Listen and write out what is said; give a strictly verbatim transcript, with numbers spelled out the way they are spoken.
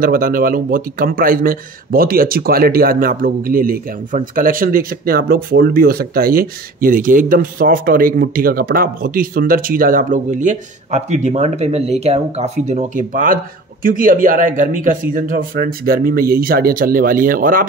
बताने वाला हूँ। बहुत ही कम प्राइस में बहुत ही अच्छी क्वालिटी आज मैं आप लोगों के लिए लेके आया हूँ। फ्रेंड्स कलेक्शन देख सकते हैं आप लोग, फोल्ड भी हो सकता है ये। ये देखिए एकदम सॉफ्ट और एक मुट्ठी का कपड़ा, बहुत ही सुंदर चीज़ आज आप लोगों के लिए आपकी डिमांड पे मैं लेके आया हूँ काफ़ी दिनों के बाद, क्योंकि अभी आ रहा है गर्मी का सीजन और फ्रेंड्स गर्मी में यही साड़ियाँ चलने वाली हैं। और आप।